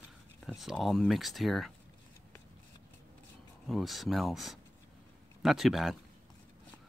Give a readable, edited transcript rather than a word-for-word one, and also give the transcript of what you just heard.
That's all mixed here. Oh, it smells. Not too bad.